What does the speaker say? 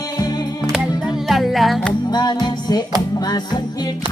랄랄랄라. 엄마 냄새 엄마 손길.